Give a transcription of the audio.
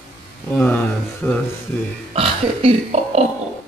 Masa sih?